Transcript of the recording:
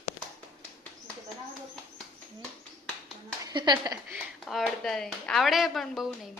આવડતા નહીં, આવડે પણ બહુ નહીં.